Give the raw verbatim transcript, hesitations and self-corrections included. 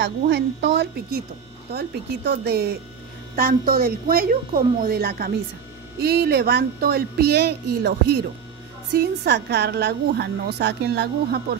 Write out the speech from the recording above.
Aguja en todo el piquito, todo el piquito de tanto del cuello como de la camisa. Y levanto el pie y lo giro sin sacar la aguja. No saquen la aguja, por